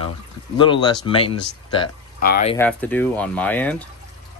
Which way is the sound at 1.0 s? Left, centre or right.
Centre.